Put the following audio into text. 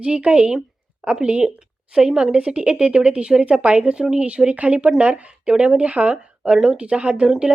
जी काही आपली सई मागण्यासाठी येते, तेवढ्यात ईश्वरीचा पाय घसरून ही ईश्वरी खाली पडणार. तेवढ्यामध्ये हा अर्णव तिचा हात धरून तिला.